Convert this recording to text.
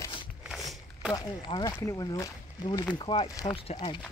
But I reckon it would have been quite close to edge.